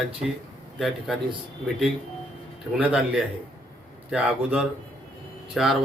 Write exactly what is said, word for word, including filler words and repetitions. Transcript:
यांची त्या ठिकाणी मीटिंग ठेवण्यात आलेली आहे. त्या अगोदर चार.